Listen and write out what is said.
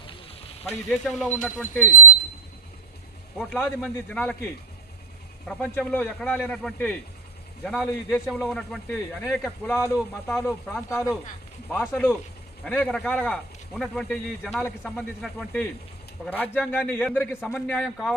మరి ఈ దేశంలో ఉన్నటువంటి కోట్లాది మంది జనాలకి, ప్రపంచంలో ఎక్కడా లేనటువంటి జనాలు, ఈ దేశంలో ఉన్నటువంటి అనేక కులాలు, మతాలు, ప్రాంతాలు, భాషలు అనేక రకాలుగా ఉన్నటువంటి ఈ జనాలకి సంబంధించినటువంటి ఒక రాజ్యాంగాన్ని అందరికీ సమన్యాయం కావాలి.